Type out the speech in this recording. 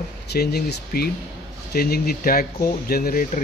Changing the speed, changing the tachogenerator